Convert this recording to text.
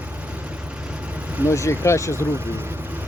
Ножі краще зрубують.